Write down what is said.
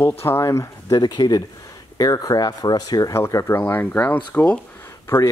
Full-time dedicated aircraft for us here at Helicopter Online Ground School. Pretty